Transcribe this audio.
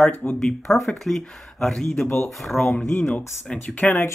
Would be perfectly readable from Linux, and you can actually